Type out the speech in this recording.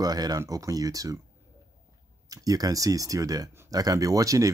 Go ahead and open YouTube. You can see it's still there. I can be watching a